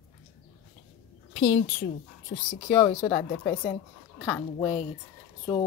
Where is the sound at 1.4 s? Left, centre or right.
Left.